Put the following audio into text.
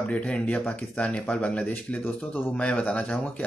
Update है India, Pakistan, Nepal, Bangladesh के लिए दोस्तों, तो वो मैं बताना चाहूँगा कि।